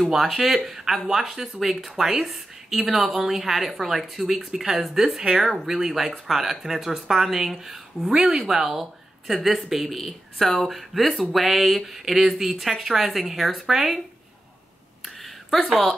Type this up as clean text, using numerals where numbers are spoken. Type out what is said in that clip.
Wash it. I've washed this wig twice, even though I've only had it for like 2 weeks, because this hair really likes product and it's responding really well to this baby. So this Ouai, it is the texturizing hairspray. First of all,